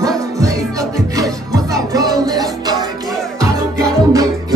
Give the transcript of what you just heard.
Blaze up the kush, once I roll it, I start it. I don't gotta wait.